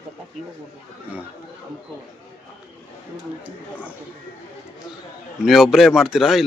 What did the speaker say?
ನೀವೊಬ್ಬರೇ ಮಾಡ್ತೀರಾ ಇಲ್ಲ?